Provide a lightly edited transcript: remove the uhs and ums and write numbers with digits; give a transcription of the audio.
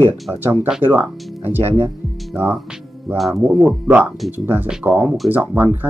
Biệt ở trong các cái đoạn anh chị em nhé. Đó, và mỗi một đoạn thì chúng ta sẽ có một cái giọng văn khác.